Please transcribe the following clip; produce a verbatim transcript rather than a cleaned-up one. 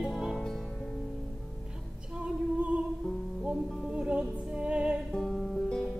Caccia ognun con puro zelo.